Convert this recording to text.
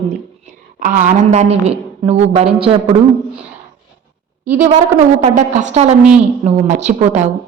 ఆ ఆనందాన్ని నువ్వు భరించేప్పుడు ఇది వరకు నువ్వు పడ్డ కష్టాలన్నీ నువ్వు మర్చిపోతావు.